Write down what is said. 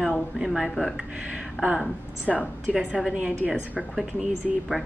No in my book. So do you guys have any ideas for quick and easy breakfast?